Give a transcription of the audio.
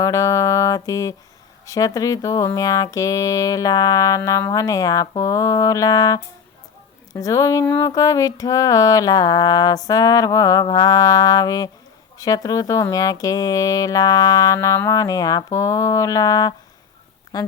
पडती. शत्रू तो म्या केला न म्हणे आपुला. जो विन्मुख विठ्ठला सर्व भावे. शत्रू तो म्या केला न म्हणे आपुला.